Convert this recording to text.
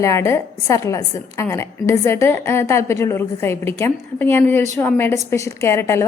സർലാസ്, അങ്ങനെ ഡെസേർട്ട് താല്പര്യമുള്ളവർക്ക് കൈ പിടിക്കാം. അപ്പം ഞാൻ വിചാരിച്ചു അമ്മയുടെ സ്പെഷ്യൽ ക്യാരറ്റ് ഹൽവ.